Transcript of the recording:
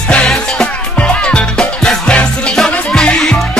Dance. Let's dance to the drummer's beat.